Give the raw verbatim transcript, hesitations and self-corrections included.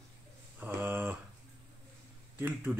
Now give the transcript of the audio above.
Uh, till today.